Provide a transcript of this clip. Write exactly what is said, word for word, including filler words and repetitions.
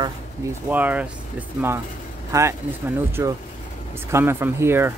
These wires, this is my hot and this is my neutral. It's coming from here.